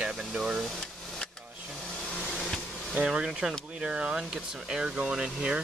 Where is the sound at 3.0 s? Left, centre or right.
Centre.